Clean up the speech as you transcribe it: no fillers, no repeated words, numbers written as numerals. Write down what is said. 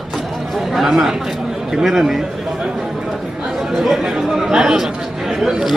నాన్న కెమెరాని.